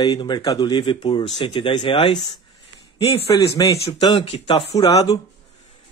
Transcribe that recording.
Aí no Mercado Livre por R$ 110. Infelizmente o tanque está furado.